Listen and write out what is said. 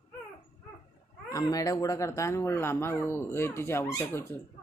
അമ്മയുടെ കൂടെ കിടത്താനും കൊള്ളില്ല. അമ്മ ഏറ്റ് ചവിട്ടൊക്കെ വെച്ചു.